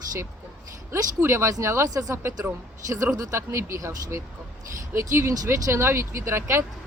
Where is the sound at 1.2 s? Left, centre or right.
Right.